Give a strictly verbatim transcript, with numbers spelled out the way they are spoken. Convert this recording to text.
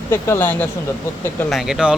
প্রত্যেকটা লেহেঙ্গা সুন্দর, প্রত্যেকটা লেহেঙ্গা। এটা।